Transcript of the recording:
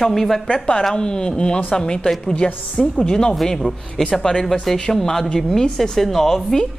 Xiaomi vai preparar um lançamento aí pro dia 5 de novembro. Esse aparelho vai ser chamado de Mi CC 9.